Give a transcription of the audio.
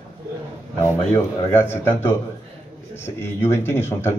No, ma io ragazzi, tanto i juventini sono talmente